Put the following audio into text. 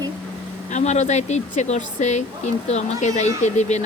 আমারও যাইতে ইচ্ছে করছে, কিন্তু আমাকে যাইতে দিবে না।